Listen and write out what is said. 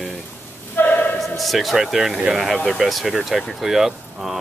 Is the 6 right there, and they're going to have their best hitter technically up.